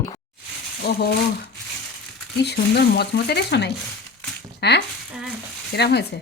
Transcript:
ওহো, কি সুন্দর মচমচে রে শোনাই। হ্যাঁ, কিরম হয়েছে?